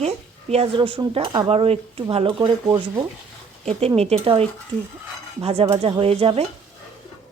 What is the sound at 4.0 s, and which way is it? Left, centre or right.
A woman's voice, right.